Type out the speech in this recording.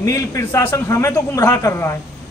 मिल प्रशासन हमें तो गुमराह कर रहा है।